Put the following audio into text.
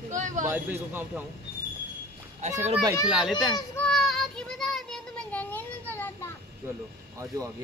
भाई को कहाँ उठाऊं? ऐसा करो, भाई चला लेता है। चलो, आ जाओ आगे।